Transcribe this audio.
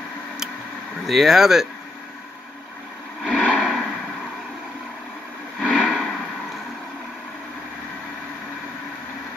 There you have it.